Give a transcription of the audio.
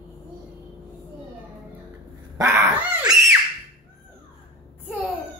Ah! 2.